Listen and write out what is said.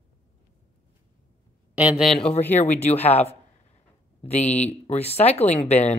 And then over here we do have the recycling bin.